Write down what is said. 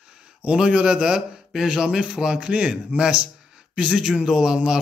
Ona görə də Benjamin Franklin məhz bizi gündə olanlar.